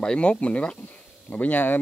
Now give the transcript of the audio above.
71 mình mới bắt. Mà bữa nha.